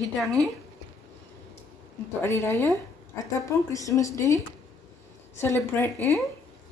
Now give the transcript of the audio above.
Hidang eh untuk hari raya ataupun Christmas Day celebrate eh.